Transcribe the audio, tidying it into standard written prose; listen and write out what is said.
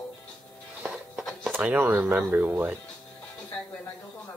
I don't remember what. In fact, when I go home,